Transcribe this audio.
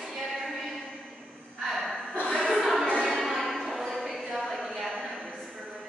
You have your hand? I noticed how Marianne like totally picked up, like you got kind of whisper with.